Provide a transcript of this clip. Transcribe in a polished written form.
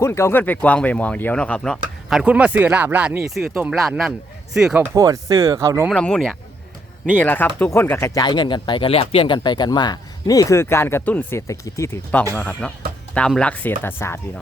คุณก็เอาเงินไปกองไว้หมองเดียวเนาะครับเนาะคันคุณมาซื้อลาบร้านนี่ซื้อต้มร้านนั่นซื้อข้าวโพดซื้อข้าวหนมน้ำมูเนี่ย นี่แหละครับ ทุกคนก็กระจายเงินกันไปก็แลกเปลี่ยนกันไปกันมา นี่คือการกระตุ้นเศรษฐกิจที่ถูกต้องเนาะครับเนาะตามหลักเศรษฐศาสตร์พี่น้อง